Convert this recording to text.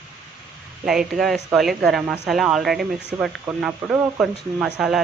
లైట్గా వేసుకోవాలి garam masala. Already mixie పట్టుకున్నప్పుడు కొంచెం మసాలా.